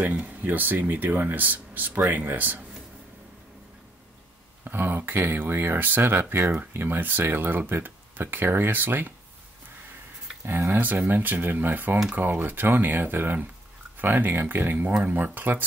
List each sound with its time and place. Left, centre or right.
0.1 s speech: right
4.6 s speech: right
10.7 s speech: right